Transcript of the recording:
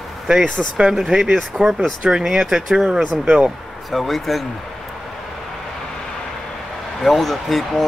They suspended habeas corpus during the anti-terrorism bill. So we can build the people.